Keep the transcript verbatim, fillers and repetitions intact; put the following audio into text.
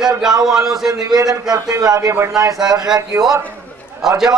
गांव वालों से निवेदन करते हुए आगे बढ़ना है सहरसा की ओर। और जब।